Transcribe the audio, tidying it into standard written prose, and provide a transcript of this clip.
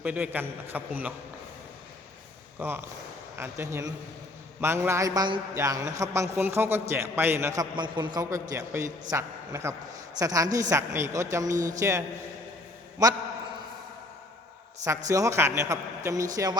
ไปด้วยกันนะครับผมเนาะ ก็ อาจจะเห็น บางลายบางอย่างนะครับ บางคนเขาก็แกะไปนะครับ บางคนเขาก็แกะไปสักนะครับ สถานที่สักนี่ก็จะมีแค่ วัด สักเสือหัวขาดเนี่ยครับจะมีแค่